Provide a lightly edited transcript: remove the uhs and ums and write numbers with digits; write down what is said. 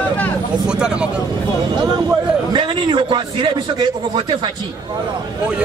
Ovota na maboko. Ndenge nini okoassurer biso ke okovote Fatshi?